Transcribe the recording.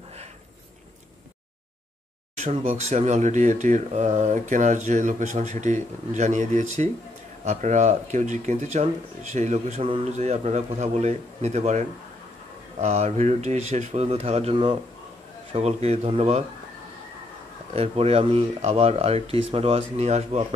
বক্সে আমি অলরেডি এটির কেনার যে লোকেশন সেটি জানিয়ে দিয়েছি। আপনারা কেউ যদি কিনতে চান সেই লোকেশন অনুযায়ী আপনারা কথা বলে নিতে পারেন। আর ভিডিওটি শেষ পর্যন্ত থাকার জন্য সকলকে ধন্যবাদ। এরপরে আমি আবার আরেকটি স্মার্ট ওয়াচ নিয়ে আসবো।